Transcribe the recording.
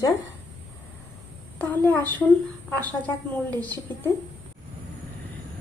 তাহলে আসুন আসা যাক মূল রেসিপিতে।